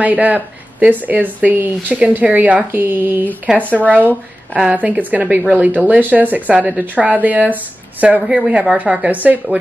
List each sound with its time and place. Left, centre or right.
0.0 s speech: centre
3.8 s speech: centre
4.6 s speech: centre